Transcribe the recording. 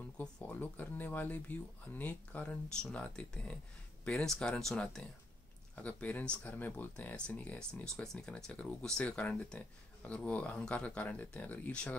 उनको फॉलो करने वाले भी अनेक कारण सुना देते हैं। पेरेंट्स कारण सुनाते हैं। अगर पेरेंट्स घर में बोलते हैं ऐसे नहीं, ऐसे नहीं, उसको ऐसे नहीं करना चाहिए, अगर वो गुस्से का कारण देते हैं, अगर वो अहंकार का कारण देते हैं, अगर ईर्ष्या का।